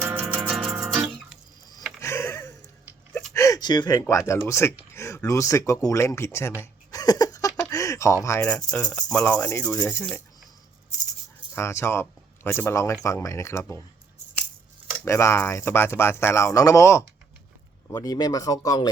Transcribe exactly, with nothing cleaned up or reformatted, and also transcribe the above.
ชื่อเพลงกว่าจะรู้สึก รู้สึกว่ากูเล่นผิดใช่ไหม ขออภัยนะ เออ มาลองอันนี้ดูเฉยๆ ถ้าชอบเราจะมาลองให้ฟังใหม่นะครับผม บ๊ายบาย สบายสบายสไตล์เรา น้องนโม วันนี้ไม่มาเข้ากล้องเลย